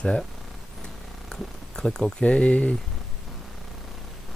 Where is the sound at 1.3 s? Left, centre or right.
Centre.